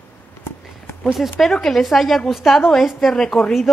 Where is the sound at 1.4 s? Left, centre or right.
Centre.